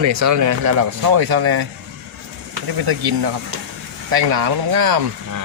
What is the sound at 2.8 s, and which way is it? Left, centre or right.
Speech, right.